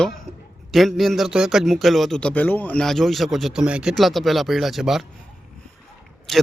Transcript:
ટેન્ટની અંદર તો એક જ મૂકેલું હતું તપેલું, અને આ જોઈ શકો છો તમે કેટલા તપેલા પડ્યા છે બહાર. જે.